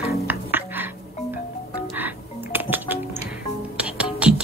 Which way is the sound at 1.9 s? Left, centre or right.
Centre.